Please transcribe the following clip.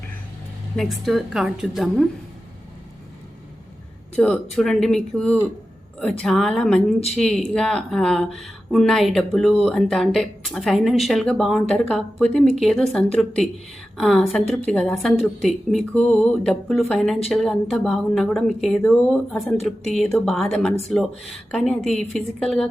Next card చూద్దాము. So చూడండి, మీకు చాలా మంచిగా ఉన్నాయి డబ్బులు అంత, అంటే ఫైనాన్షియల్గా బాగుంటారు. కాకపోతే మీకు ఏదో సంతృప్తి, సంతృప్తి కాదు, అసంతృప్తి. మీకు డబ్బులు ఫైనాన్షియల్గా అంతా బాగున్నా కూడా మీకు ఏదో అసంతృప్తి, ఏదో బాధ మనసులో. కానీ అది ఫిజికల్గా.